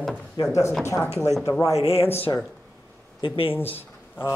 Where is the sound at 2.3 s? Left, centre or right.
Left.